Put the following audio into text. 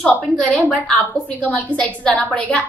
Shopping करें, but आपको free कमाल की साइड से जाना पड़ेगा।